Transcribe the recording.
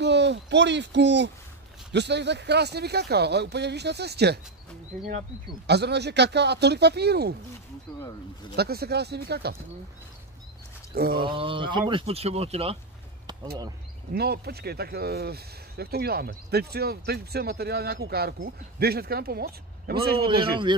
Polívku. Kdo se tady tak krásně vykakal, ale úplně víš na cestě. Na piču. A zrovna, že kaka a tolik papíru. No to nevím teda. Takhle se krásně vykakat. A co budeš potřebovat teda? No počkej, tak jak to uděláme? Teď přijel materiál nějakou kárku, jdeš hnedka nám pomoct? Nebo si odložit?